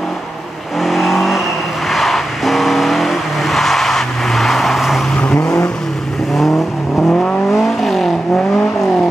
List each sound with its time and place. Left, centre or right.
0.7 s vehicle: centre
5.1 s vehicle: centre
7.0 s vehicle: centre
7.5 s vehicle: centre